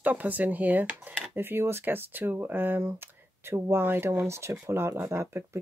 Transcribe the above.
Stoppers in here if yours gets too wide and wants to pull out like that, but